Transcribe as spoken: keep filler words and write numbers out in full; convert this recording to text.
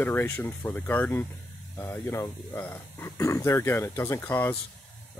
Consideration for the garden. Uh, you know, uh, there again, it doesn't cause